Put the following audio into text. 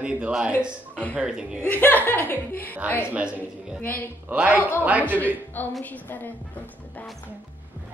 I need the likes. I'm hurting here. I'm just messing with you guys. Ready? Like the video. Oh, Mushi's got to go to the bathroom.